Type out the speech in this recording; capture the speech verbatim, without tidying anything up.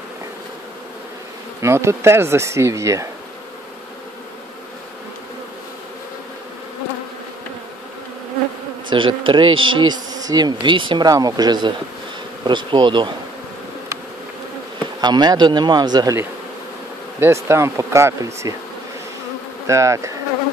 Ну тут теж засів є. Це вже три, шість, сім, вісім рамок вже з розплоду. А меду нема взагалі. Десь там по капельці. Так.